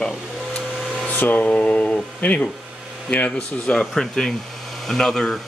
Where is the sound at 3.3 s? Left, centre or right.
Centre.